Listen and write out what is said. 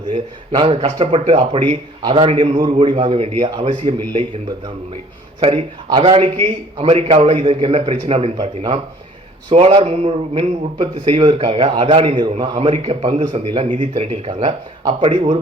நாங்கள் கஷ்டப்பட்டு அப்படி அதானியிடம் 100 கோடி வாங்க வேண்டிய அவசியம் இல்லை என்பதுதான் உண்மை. சரி, அதானிக்கு அமெரிக்காவில் இதற்கு என்ன பிரச்சனை அப்படின்னு பார்த்தீங்கன்னா, சோலார் மின் உற்பத்தி செய்வதற்காக அதானி நிறுவனம் அமெரிக்க பங்கு சந்தையில் நிதி திரட்டியிருக்காங்க. அப்படி ஒரு